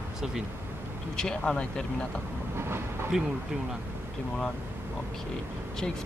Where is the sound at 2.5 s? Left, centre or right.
Right.